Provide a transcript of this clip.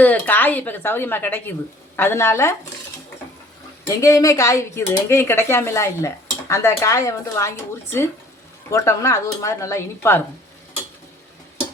காய் இப்போ சௌரியமாக கிடைக்கிது. அதனால எங்கேயுமே காய் விற்கிது, எங்கேயும் கிடைக்காமலாம் இல்லை. அந்த காயை வந்து வாங்கி உரித்து போட்டோம்னா அது ஒரு மாதிரி நல்லா இனிப்பாக இருக்கும்.